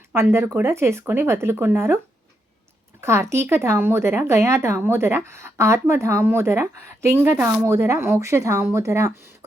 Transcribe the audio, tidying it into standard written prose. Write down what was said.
అందరూ కూడా చేసుకొని వదులుకున్నారు. కార్తీక దామోదర, గయా దామోదర, ఆత్మ దామోదర, లింగ దామోదర, మోక్ష దామోదర.